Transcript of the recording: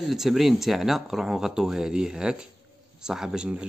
التمرين تاعنا نروحو نغطو هذه هاك صح باش نحل.